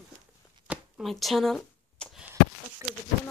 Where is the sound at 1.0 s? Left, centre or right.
Centre.